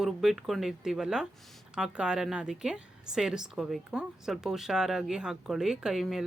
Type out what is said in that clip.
ರುಬ್ಬಿಟ್ಕೊಂಡಿರ್ತೀವಲ್ಲ, ಆ ಖಾರನ ಅದಕ್ಕೆ ಸೇರಿಸ್ಕೋಬೇಕು. ಸ್ವಲ್ಪ ಹುಷಾರಾಗಿ ಹಾಕ್ಕೊಳ್ಳಿ, ಕೈ ಮೇಲೆ.